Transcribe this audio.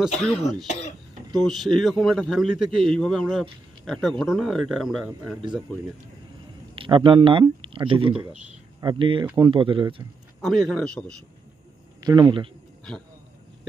স্ত্রীও পুলিশ। তো সেই রকম একটা ফ্যামিলি থেকে এইভাবে আমরা একটা ঘটনা, এটা আমরা ডিজার্ভ করি না। আপনার নাম আর সুব্রত দাস। আপনি কোন পদে রয়েছেন? আমি এখানে সদস্য। তৃণমূলের? হ্যাঁ।